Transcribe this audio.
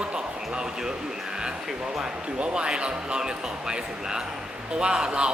ตอบของเราเยอะอยู่นะ ถือว่าไว ถือว่าไวเราเนี่ยตอบไวสุดแล้ว เพราะว่าเรา